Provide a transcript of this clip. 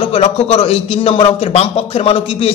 লক্ষ্য করো, এই 3 নম্বর অঙ্কের বাম পক্ষের মানও কি পেয়েছি?